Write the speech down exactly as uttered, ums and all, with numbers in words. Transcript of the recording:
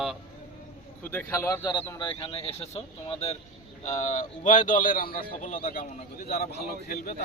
খুদে খেলোয়াড় যারা তোমরা এখানে এসেছো, তোমাদের আহ, উভয় দলের আমরা সফলতা কামনা করি। যারা ভালো খেলবে।